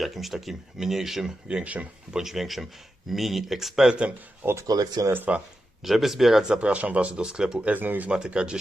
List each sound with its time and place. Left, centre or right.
0.0 s speech: centre
1.5 s speech: right
2.1 s speech: centre
4.4 s speech: right
5.1 s speech: right
5.8 s speech: centre
6.6 s speech: right
7.7 s speech: right
8.1 s speech: centre